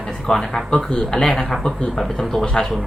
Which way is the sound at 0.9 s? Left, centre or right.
Centre.